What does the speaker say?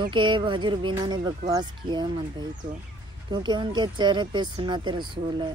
क्योंकि बाजी रुबीना ने बकवास किया अहमद भाई को, क्योंकि उनके चेहरे पे सुन्नत रसूल है।